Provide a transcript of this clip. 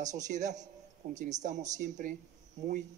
La sociedad, con quien estamos siempre muy